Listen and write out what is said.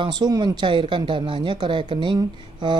Langsung mencairkan dananya ke rekening.